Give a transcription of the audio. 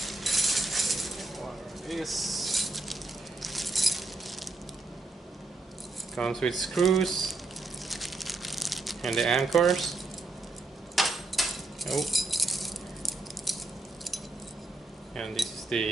This comes with screws and the anchors. Oh, and this is the